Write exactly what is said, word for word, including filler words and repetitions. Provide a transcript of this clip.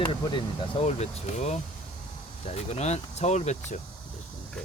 뿌립니다. 서울 배추. 자, 이거는 서울 배추.